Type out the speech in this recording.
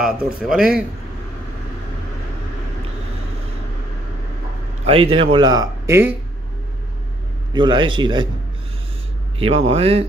14, ¿vale? Ahí tenemos la E. Yo la E, sí, la E. Y vamos a ver.